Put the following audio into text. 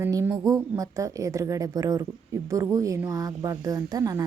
ನಿಮಗೂ ಮತ್ತು ಎದುರುಗಡೆ ಬರೋರ್ಗು ಇಬ್ಬರಿಗೂ ಏನೂ ಆಗಬಾರ್ದು ಅಂತ ನಾನು.